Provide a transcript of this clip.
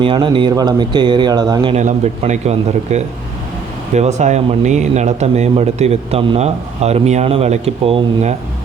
அருமையான நீர்வளமிக்க ஏரியாவில் தாங்க நிலம் விற்பனைக்கு வந்திருக்கு. விவசாயம் பண்ணி நிலத்தை மேம்படுத்தி விற்றோம்னா அருமையான விலைக்கு போகுங்க.